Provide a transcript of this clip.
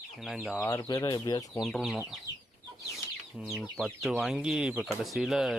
ஏன்னா இந்த 6 பேரை எப்படியாச்சும் கொண்டுடணும். 10 வாங்கி இப்போ கடைசியில்.